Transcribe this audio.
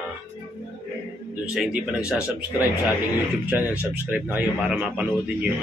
Dun sa hindi pa nagsasubscribe sa ating YouTube channel, subscribe na kayo para mapanood din yung